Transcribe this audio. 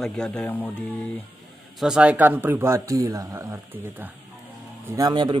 Lagi ada yang mau diselesaikan pribadi lah, nggak ngerti kita. Jadi namanya.